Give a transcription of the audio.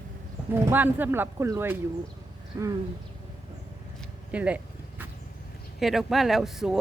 หมู่บ้านสำหรับคนรวยอยู่ นี่แหละ เฮ็ดออกมาแล้วสวย